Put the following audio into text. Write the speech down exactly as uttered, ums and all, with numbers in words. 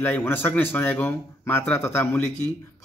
हुन सक्ने सजायको मात्रा तथा मुलुकी।